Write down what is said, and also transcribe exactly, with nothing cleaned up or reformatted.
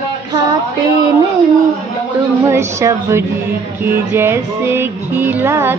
खाते नहीं, तुम शबरी की जैसे खिला।